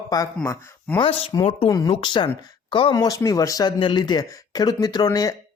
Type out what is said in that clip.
પાકમાં મસ્ત મોટું નુકસાન કમોસમી વરસાદને લીધે ખેડૂત મિત્રોને.